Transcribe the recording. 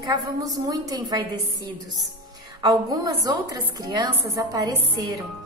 Ficávamos muito envaidecidos. Algumas outras crianças apareceram.